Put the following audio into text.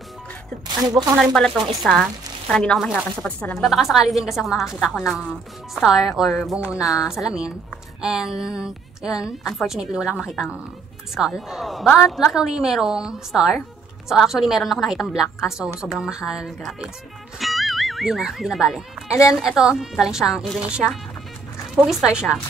Ano, buksan ko na rin pala tong isa para hindi na ako mahirapan sa pagsasalamin. Baka sakali din kasi ako makakita ko ng star or bungo na salamin. And, yun, unfortunately, wala akong makitang skull. But, luckily, merong star. So, actually, meron ako nakitang black. Kaso, sobrang mahal. Grabe. So, di na bale. And then, ito, galing siyang Indonesia. Hogi star siya.